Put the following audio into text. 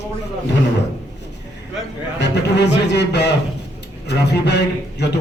ধন্যবাদ। ব্যাপারটা হয়েছে যে রাফি ভাইয়ের যত